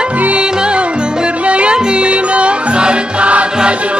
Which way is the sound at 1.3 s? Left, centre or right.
Right.